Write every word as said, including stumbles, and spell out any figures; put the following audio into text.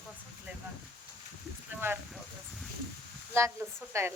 सुटलंय बघा, कसलं बारकं होतं, लागलं सुटायला.